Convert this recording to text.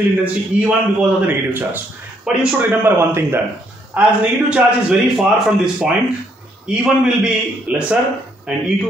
Intensity E1 because of the negative charge. But you should remember one thing, that as negative charge is very far from this point, E1 will be lesser and E2